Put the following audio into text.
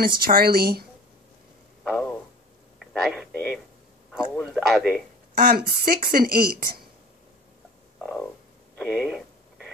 Is Charlie. Oh, nice name. How old are they? 6 and 8. Okay.